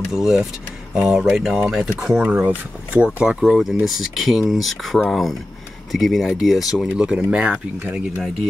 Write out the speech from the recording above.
The lift. Right now I'm at the corner of 4 O'Clock Road, and this is King's Crown, to give you an idea. So when you look at a map, you can kind of get an idea.